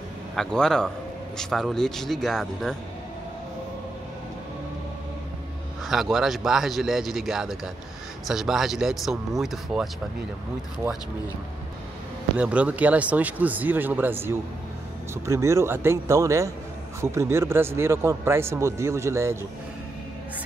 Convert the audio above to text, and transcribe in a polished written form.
Agora, ó, os faroletes ligados, né? Agora as barras de LED ligadas, cara. Essas barras de LED são muito fortes, família. Muito fortes mesmo. Lembrando que elas são exclusivas no Brasil. Sou o primeiro, até então, né? Fui o primeiro brasileiro a comprar esse modelo de LED.